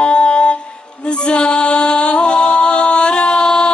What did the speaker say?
За.